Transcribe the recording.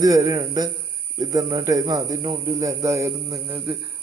വരെയുണ്ട് വിതരണ ടൈം. അതിനുള്ളിൽ എന്തായാലും നിങ്ങൾക്ക്.